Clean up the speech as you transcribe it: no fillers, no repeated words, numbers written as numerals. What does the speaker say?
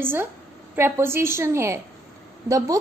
Is a preposition here. The book.